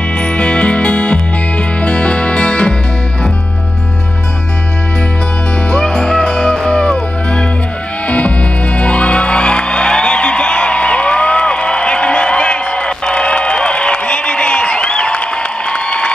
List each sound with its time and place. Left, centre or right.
0.2 s music: left
5.7 s music: centre